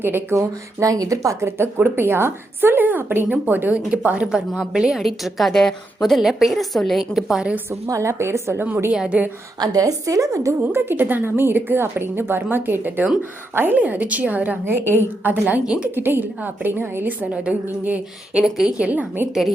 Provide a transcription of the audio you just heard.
கிடைக்கும், நான் எதிர்பார்க்கறத கொடுப்பியா சொல்லு அப்படின்னு போது, இங்க பாரு வர்மா, விளையாடிட்டு இருக்காத, முதல்ல பேரை சொல்லு. இங்க பாரு, சும்மாலாம் பேரை சொல்ல முடியாது, அந்த சிலை வந்து உங்ககிட்ட தானாமே இருக்கு அப்படின்னு வர்மா கேட்டதும் அயலி அதிர்ச்சி ஆகுறாங்க. ஏய், அதெல்லாம் எங்க கிட்ட இல்லை அப்படின்னு அயலி சொன்னதும், இங்கே எனக்கு எல்லாமே தெரியும்.